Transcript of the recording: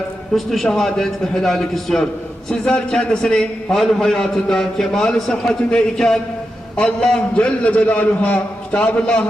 Hüsnü şehadet ve helallik istiyor. Sizler kendisini hal hayatında, kemal-i sıhhatinde iken Allah Celle Celaluhu'ya Kitabullah.